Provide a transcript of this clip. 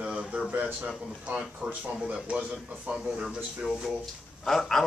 Their bad snap on the punt, Kurt's fumble that wasn't a fumble, their missed field goal. I